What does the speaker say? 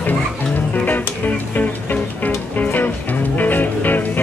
(no speech)